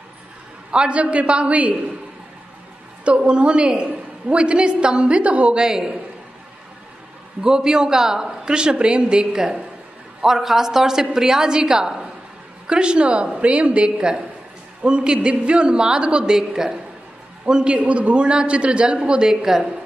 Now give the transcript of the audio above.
और जब कृपा हुई तो उन्होंने, वो इतने स्तंभित हो गए गोपियों का कृष्ण प्रेम देखकर, और खास तौर से प्रिया जी का कृष्ण प्रेम देखकर, उनकी दिव्य उन्माद को देखकर, उनकी उद्घूर्णा चित्रजल्प को देखकर।